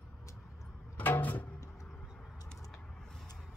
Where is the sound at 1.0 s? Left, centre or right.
Left.